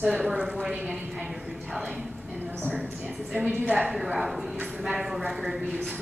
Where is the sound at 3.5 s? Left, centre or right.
Right.